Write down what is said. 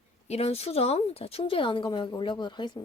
이런 수정, 자, 충주에 나오는 것만 여기 올려보도록 하겠습니다.